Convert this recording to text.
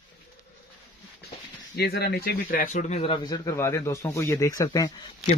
ये जरा नीचे भी ट्रैक सूट में जरा विजिट करवा दें दोस्तों को। ये देख सकते हैं कि।